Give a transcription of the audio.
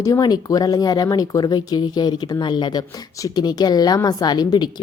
ഒരു മണിക്കൂർ അല്ലെങ്കിൽ അരമണിക്കൂർ വെക്കുകയൊക്കെ ആയിരിക്കും നല്ലത്. ചിക്കനിക്ക് എല്ലാ മസാലയും പിടിക്കും.